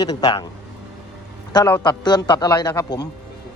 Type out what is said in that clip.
ต่างๆ ถ้าเราตัดเตือนตัดอะไรนะครับผม